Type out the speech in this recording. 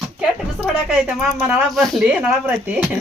ಕೆಟ್ಟ ಬಿಸಿಲು ಹೊಡ್ಯಾಕೈತೆ ಅಮ್ಮ. ನಳ ಬರ್ಲಿ, ನಳ ಬರೈತಿ.